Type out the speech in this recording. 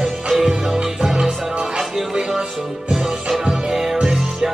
And you know we dropping, so don't ask if we gon' shoot. You gon' shoot, I'm getting rich. Yeah.